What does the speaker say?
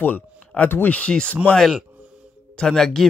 At which she smiled. Tanya give.